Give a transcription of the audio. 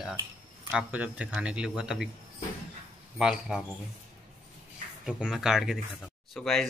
आपको जब दिखाने के लिए हुआ तभी बाल ख़राब हो गए। तो मैं काट के दिखाता हूँ। So guys.